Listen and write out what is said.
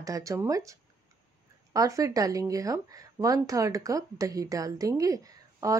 आधा चम्मच। और फिर डालेंगे हम 1/3 कप दही डाल देंगे। और